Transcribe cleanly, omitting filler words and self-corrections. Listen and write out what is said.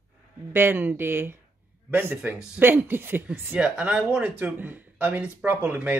Bendy. Bendy things. Bendy things. Yeah, and I wanted to, I mean, it's properly made.